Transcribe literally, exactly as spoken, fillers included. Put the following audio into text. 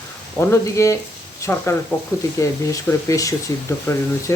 অন্যদিকে সরকারের পক্ষ থেকে বিশেষ করে প্রেস সচিব ডক্টর ইউনূসের।